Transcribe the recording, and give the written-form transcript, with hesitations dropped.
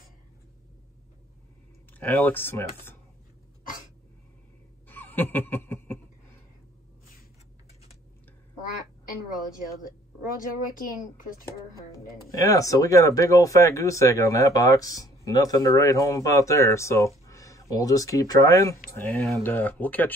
Alex Smith. And Rojo rookie and Christopher Herndon. Yeah, so we got a big old fat goose egg on that box. Nothing to write home about there. So we'll just keep trying, and we'll catch